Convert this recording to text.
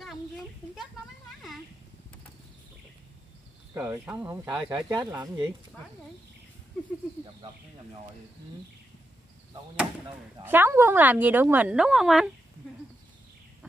Ông kia cũng chết nó mấy tháng à. Trời, sống không sợ, sợ chết làm cái gì? Bởi vậy. Gặp gặp cái nhầm nhòi gì. Đâu có nhát đâu mà sợ. Sống cũng không làm gì được mình đúng không anh?